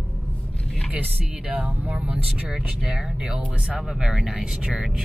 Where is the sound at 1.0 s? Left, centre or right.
Right.